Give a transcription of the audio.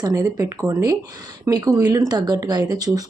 అనేది పెట్టుకోండి. మీకు వీలుని తగ్గట్టుగా అయితే చూసుకో.